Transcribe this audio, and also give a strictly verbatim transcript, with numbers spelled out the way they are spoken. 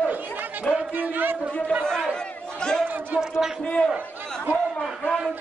នៅទីលានប្រជាធិបតេយ្យ យើងនឹងជួបជុំគ្នាធ្វើមហា។